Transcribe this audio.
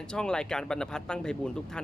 ช่องรายการบรรณพัฒน์ตั้งไพบูลย์ทุกท่าน